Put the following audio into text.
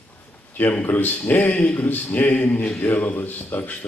Тем грустнее и грустнее мне делалось, так что